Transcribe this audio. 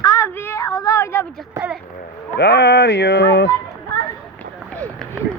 Abi ona oynamayacağız. Evet. Where are you?